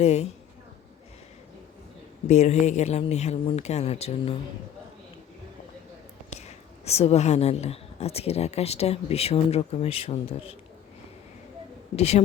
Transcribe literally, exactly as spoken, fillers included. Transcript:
বের হয়ে গেলাম নিহাল মুনকে আনার জন্য। সুবহানাল্লাহ, আজকের আকাশটা ভীষণ রকমের সুন্দর। ডিসেম্বর।